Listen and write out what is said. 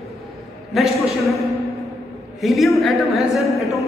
Next question है, helium atom has an atomic